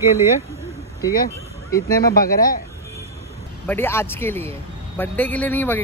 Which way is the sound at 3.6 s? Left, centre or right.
Centre.